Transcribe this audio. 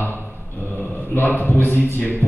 Luat poziție.